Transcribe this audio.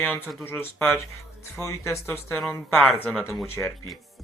dużo spać, twój testosteron bardzo na tym ucierpi.